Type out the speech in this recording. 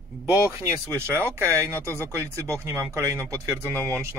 Bochnie słyszę, okej, no to z okolicy Bochni mam kolejną potwierdzoną łączność.